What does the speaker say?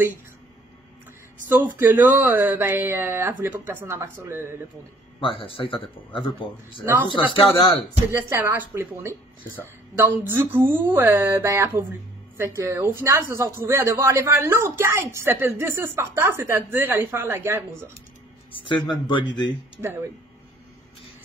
Sauf que là, ben, elle voulait pas que personne embarque sur le poney. Ouais, ça y tentait pas. Elle veut pas. Elle trouve que c'est un Non, c'est parce que scandale. C'est de l'esclavage pour les poneys. C'est ça. Donc, du coup, ben, elle a pas voulu. Fait que, au final, ils se sont retrouvés à devoir aller faire l'autre quête qui s'appelle This is Sparta, c'est-à-dire aller faire la guerre aux orques. C'est tellement une bonne idée. Ben oui.